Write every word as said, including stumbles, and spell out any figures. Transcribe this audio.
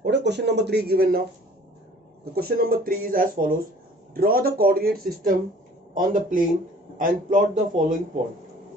What is question number three given now? The question number three is as follows. Draw the coordinate system on the plane and plot the following point.